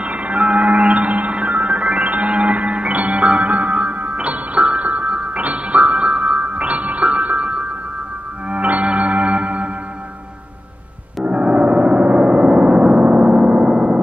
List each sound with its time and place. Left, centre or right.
0.0 s music: right
11.2 s gong: right